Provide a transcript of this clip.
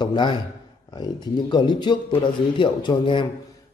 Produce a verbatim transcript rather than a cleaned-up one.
Tổng đài. Đấy, thì những clip trước tôi đã giới thiệu cho anh em.